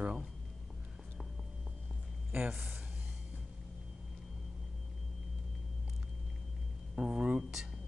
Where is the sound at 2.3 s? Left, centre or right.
Right.